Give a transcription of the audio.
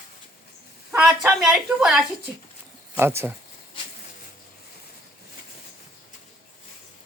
আচ্ছা, আমি আরেকটু পর আসিছি। আচ্ছা।